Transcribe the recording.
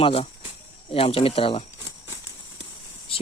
माझा या आमच्या मित्राला.